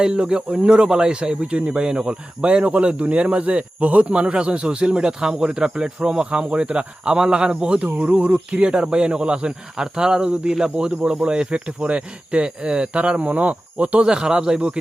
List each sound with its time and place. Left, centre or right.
0.0 s speech: centre